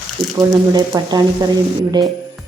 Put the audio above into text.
ഇപ്പോൾ നമ്മുടെ പട്ടാണിക്കറിയും ഇവിടെ.